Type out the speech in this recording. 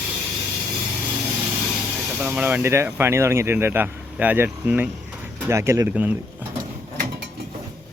അപ്പോൾ നമ്മുടെ വണ്ടിയുടെ പണി തുടങ്ങിയിട്ടുണ്ട് കേട്ടോ. രാജേട്ടന് ജാക്കെല്ലാം എടുക്കുന്നുണ്ട്.